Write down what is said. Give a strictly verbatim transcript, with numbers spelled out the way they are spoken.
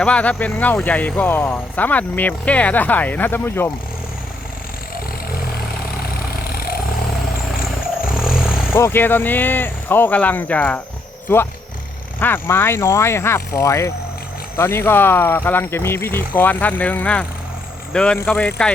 แต่ว่าถ้าเป็นเง่าใหญ่ก็สามารถเมบแค่ได้นะท่านผู้ชม โอเคตอนนี้เขากำลังจะซัว หากไม้น้อยหากฝอย ตอนนี้ก็กำลังจะมีพิธีกรท่านหนึ่งนะ เดินเข้าไปใกล้